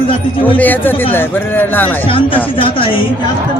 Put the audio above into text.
तो बी ह्याचा तिथला आहे, बरं लहान आहे. शांत अशी जात आहे. जास्त.